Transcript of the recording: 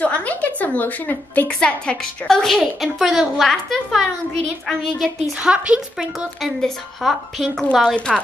So I'm going to get some lotion to fix that texture. Okay, and for the last and final ingredients, I'm going to get these hot pink sprinkles and this hot pink lollipop.